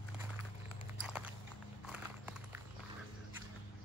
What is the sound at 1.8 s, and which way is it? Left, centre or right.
Horse, centre.